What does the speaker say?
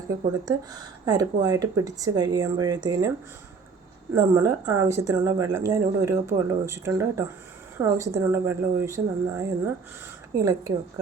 കൊടുത്ത് അരപ്പുമായിട്ട് പിടിച്ച് കഴിയുമ്പോഴത്തേനും നമ്മൾ ആവശ്യത്തിനുള്ള വെള്ളം, ഞാനിവിടെ 1 കപ്പ് വെള്ളം ഒഴിച്ചിട്ടുണ്ട് കേട്ടോ. ആവശ്യത്തിനുള്ള വെള്ളം ഒഴിച്ച് നന്നായി ഒന്ന് ഇളക്കി വെക്കുക.